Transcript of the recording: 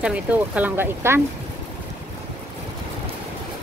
Macam itu kalau nggak ikan.